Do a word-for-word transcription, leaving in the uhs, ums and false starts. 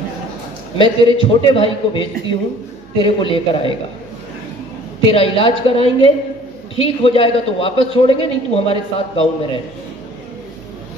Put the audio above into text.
मैं तेरे छोटे भाई को भेजती हूँ, तेरे को लेकर आएगा, तेरा इलाज कराएंगे, ठीक हो जाएगा तो वापस छोड़ेंगे, नहीं तू हमारे साथ गांव में रह।